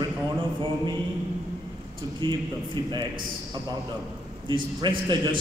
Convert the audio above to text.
Honor for me to give the feedbacks about this prestigious.